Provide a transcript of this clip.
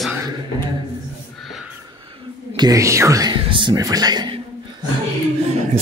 Que híjole, se me fue el aire.